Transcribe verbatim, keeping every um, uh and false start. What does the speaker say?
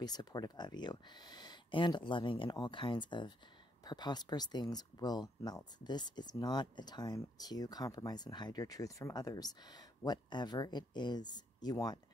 Be supportive of you and loving, and all kinds of preposterous things will melt. This is not a time to compromise and hide your truth from others. Whatever it is you want.